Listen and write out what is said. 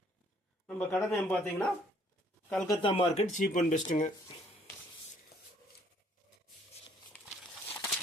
நம்ம கடை நேம் பார்த்தீங்கன்னா கல்கத்தா market cheap and பெஸ்ட்டுங்க.